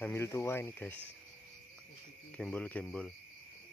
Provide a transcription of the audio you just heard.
Hamil tua ini guys. Gembol-gembol.